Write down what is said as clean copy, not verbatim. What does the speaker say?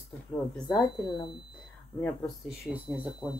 Приступлю обязательно. У меня просто еще есть не закончено.